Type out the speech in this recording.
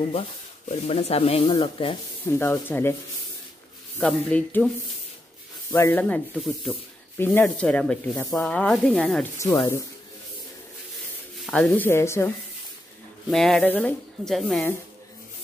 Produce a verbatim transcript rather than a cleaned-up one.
പോകുമ്പോൾ ഒരുമ്പണ സമയങ്ങളിലൊക്കെ എന്താ വെച്ചാൽ കംപ്ലീറ്റും വെള്ളം നിലത്ത് കുറ്റും, പിന്നെ അടിച്ചു വരാൻ പറ്റില്ല. അപ്പോൾ ആദ്യം ഞാൻ അടിച്ചു വാരും. അതിന് ശേഷം മേടകൾ വെച്ചാൽ മേ.